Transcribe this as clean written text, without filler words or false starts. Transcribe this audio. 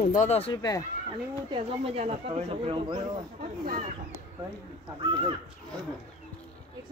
10-10 रुपियाँ। अनि ऊ त्यहाँ जम्मैजना कति छ? कतिजना छ?